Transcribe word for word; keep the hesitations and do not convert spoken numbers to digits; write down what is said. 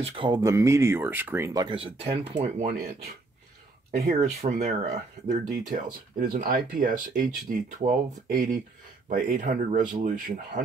It's called the Meteor screen. Like I said, ten point one inch. And here is from their, uh, their details. It is an I P S H D twelve eighty by eight hundred resolution,